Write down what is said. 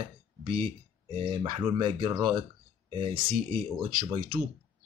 بمحلول ماء الجير الرائق CaOH by 2.